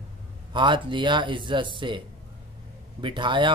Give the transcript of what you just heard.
हाथ लिया इज्जत से, बिठाया।